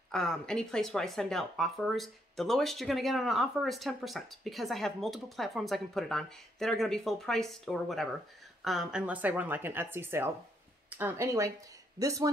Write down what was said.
Any place where I send out offers, the lowest you're going to get on an offer is 10% because I have multiple platforms I can put it on that are going to be full priced or whatever, unless I run like an Etsy sale. Anyway, this one